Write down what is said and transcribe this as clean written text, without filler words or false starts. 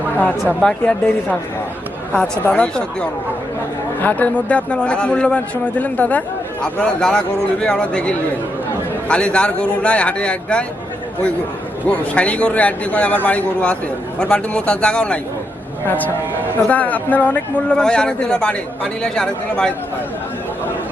আচ্ছা, বাকি আর dairy farm. আচ্ছা দাদা, তো সত্যি অনন্ত। হাটের মধ্যে আপনার অনেক মূল্যবান সময় দিলেন দাদা। আপনারা যারা গরু নেবে আমরা দেখে নিয়ে যাই। খালি যার গরু নাই হাটে এক দেয়, ওই শাড়ি গরুর এক দিয়ে কয় আমার বাড়ি গরু আছে, আমার বাড়িতে মোতার জায়গাও নাই। আচ্ছা দাদা, আপনার অনেক মূল্যবান সময় ওই আরেকজনের দিলেন। বাড়ি পানি লেসে আরেকজনের বাড়ি হয়।